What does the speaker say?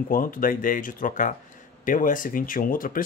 Enquanto da ideia de trocar pelo S21 Ultra.